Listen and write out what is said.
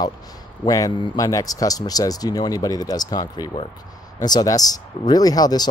When my next customer says, do you know anybody that does concrete work? And so that's really how this